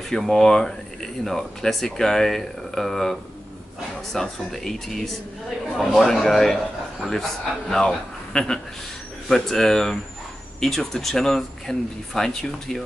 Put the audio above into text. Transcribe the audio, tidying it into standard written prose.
If you're more, you know, a classic guy, sounds from the 80s, or modern guy who lives now. But each of the channels can be fine-tuned here.